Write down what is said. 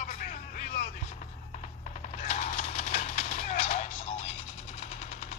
Tied for the lead.